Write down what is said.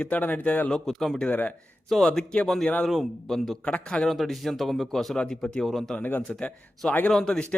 ಕಿತ್ತಾಟ ನಡೀತಾ ಇದೆ, ಅಲ್ಲಿ ಹೋಗಿ ಕುತ್ಕೊಂಡ್ಬಿಟ್ಟಿದ್ದಾರೆ. ಸೊ ಅದಕ್ಕೆ ಬಂದು ಏನಾದರೂ ಒಂದು ಖಡಕ್ ಆಗಿರುವಂಥ ಡಿಸಿಷನ್ ತೊಗೊಬೇಕು ಅಸುರಾಧಿಪತಿ ಅವರು ಅಂತ ನನಗನ್ಸುತ್ತೆ. ಸೊ ಆಗಿರುವಂಥದ್ದು ಇಷ್ಟೇ.